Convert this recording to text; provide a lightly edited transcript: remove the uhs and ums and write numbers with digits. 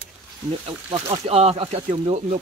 Aqui o meu.